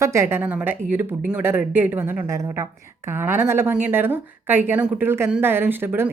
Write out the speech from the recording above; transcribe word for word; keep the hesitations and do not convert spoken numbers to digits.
ആയിട്ട് തന്നെ നമ്മുടെ ഈ ഒരു പുഡിംഗ് ഇവിടെ റെഡി ആയിട്ട് വന്നിട്ടുണ്ടായിരുന്നു കേട്ടോ. കാണാനും നല്ല ഭംഗിയുണ്ടായിരുന്നു, കഴിക്കാനും കുട്ടികൾക്ക് എന്തായാലും ഇഷ്ടപ്പെടും.